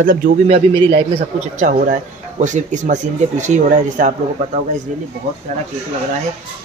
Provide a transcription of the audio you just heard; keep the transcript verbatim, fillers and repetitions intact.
मतलब जो भी मैं अभी मेरी लाइफ में सब कुछ अच्छा हो रहा है वो सिर्फ इस मशीन के पीछे ही हो रहा है, जैसे आप लोगों को पता होगा। इस रियली बहुत प्यारा केक लग रहा है।